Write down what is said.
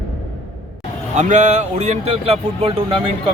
আমরা oriental club football tournament.